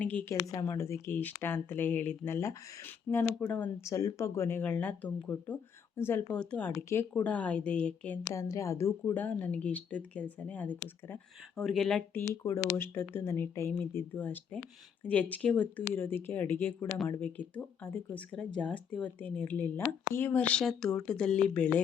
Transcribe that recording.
ನನಗೆ ಈ ಕೆಲಸ ಮಾಡೋದಕ್ಕೆ ಇಷ್ಟ ಅಂತಲೇ ಹೇಳಿದ್ನಲ್ಲ. ನಾನು ಕೂಡ ಒಂದು ಸ್ವಲ್ಪ ಗೊನೆಗಳನ್ನ ತುಂಬಿಕೊಟ್ಟು ಒಂದು ಸ್ವಲ್ಪ ಹೊತ್ತು ಅಡುಗೆ ಕೂಡ ಆಯ್ದೆ. ಯಾಕೆ ಅಂತ ಅಂದರೆ ಅದು ಕೂಡ ನನಗೆ ಇಷ್ಟದ ಕೆಲಸನೇ. ಅದಕ್ಕೋಸ್ಕರ ಅವರಿಗೆಲ್ಲ ಟೀ ಕೊಡೋವಷ್ಟೊತ್ತು ನನಗೆ ಟೈಮ್ ಇದ್ದಿದ್ದು ಅಷ್ಟೇ. ಹೆಚ್ಚಿಗೆ ಹೊತ್ತು ಇರೋದಕ್ಕೆ ಅಡುಗೆ ಕೂಡ ಮಾಡಬೇಕಿತ್ತು, ಅದಕ್ಕೋಸ್ಕರ ಜಾಸ್ತಿ ಹೊತ್ತೇನಿರಲಿಲ್ಲ. ಈ ವರ್ಷ ತೋಟದಲ್ಲಿ ಬೆಳೆ.